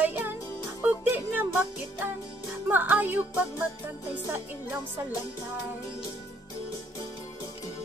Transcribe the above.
Ug di na makitan, maayo pagmatantay sa ilawom sa lantay.